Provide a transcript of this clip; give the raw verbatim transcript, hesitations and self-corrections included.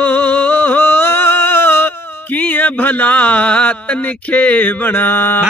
कीअं भला तन खे वणा।